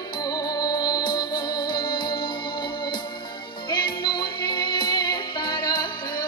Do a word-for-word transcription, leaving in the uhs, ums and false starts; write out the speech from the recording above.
갯노래 따라.